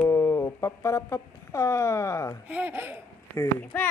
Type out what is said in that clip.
Papara papa.